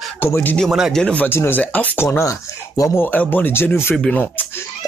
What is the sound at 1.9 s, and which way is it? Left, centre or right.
Speech, left.